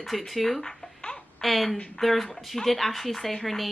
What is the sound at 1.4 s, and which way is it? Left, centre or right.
Speech, centre.